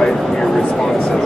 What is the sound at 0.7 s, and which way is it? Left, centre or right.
Speech, centre.